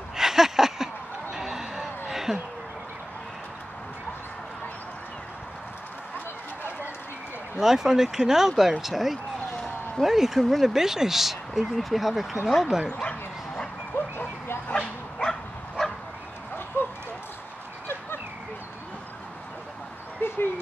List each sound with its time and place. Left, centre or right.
0.1 s a sound: centre
7.5 s speech: centre
13.0 s bow-wow: left
13.9 s bow-wow: left
14.7 s bow-wow: centre
16.8 s dog: left
20.2 s a sound: left